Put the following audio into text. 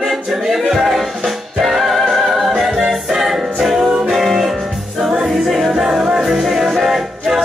To me if you lay down and listen to me. Slow and easy and mellow and breezy and bright.